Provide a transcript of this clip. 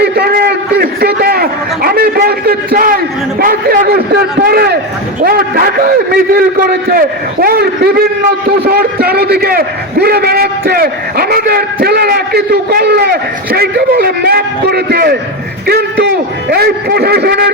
এই ধরনের দৃষ্টতা আমি বলতে চাই, 5ই আগস্টের পরে ও ঢাকায় মিছিল করেছে, ওর বিভিন্ন দোসর চারদিকে ঘুরে বেড়াচ্ছে। আমাদের ছেলেরা কিছু করলে সেইটা বলে মব করেছে, কিন্তু এই প্রশাসনের।